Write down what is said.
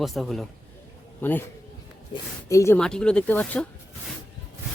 অবস্থা হলো, মানে এই যে মাটিগুলো দেখতে পাচ্ছ।